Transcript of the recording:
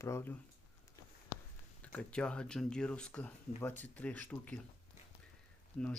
Правлю. Така тяга джондіровська, 23 штуки. Ножів.